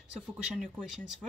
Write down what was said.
So focus on your questions first.